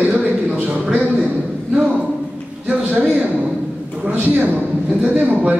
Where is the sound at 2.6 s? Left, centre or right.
Right.